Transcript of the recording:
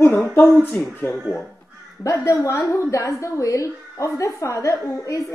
不能都进天国。 But the one who does the will of the Father who is